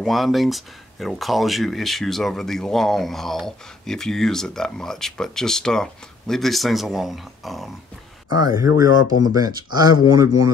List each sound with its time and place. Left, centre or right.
0.0 s speech: centre
8.3 s speech: right